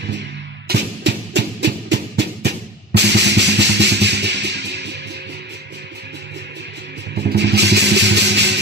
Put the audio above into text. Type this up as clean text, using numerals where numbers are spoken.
(no speech)